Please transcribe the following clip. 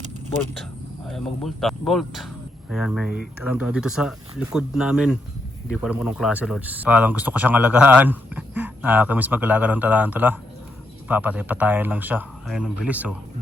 Bolt. Ayaw mag-bolt ah. Bolt. Ayan, may tarantula dito sa likod namin. Hindi ko alam kung anong klase, Lods. Parang gusto ko siyang alagaan. Nakakamiss mag-alaga ng tarantula. Papatay-patayan lang siya. Ayan, ang bilis oh.